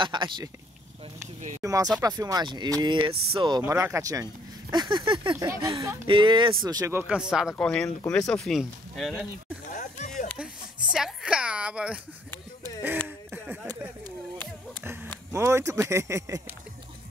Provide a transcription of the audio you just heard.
Filmar só pra filmagem. Isso, bora lá, Catiane. Isso, chegou cansada, correndo do começo ao fim. É, né? Se acaba. Muito bem, Muito bem.